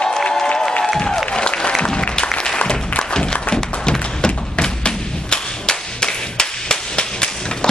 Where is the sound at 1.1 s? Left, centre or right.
Left.